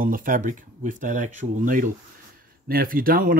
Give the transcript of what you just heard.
On the fabric with that actual needle. Now, if you don't want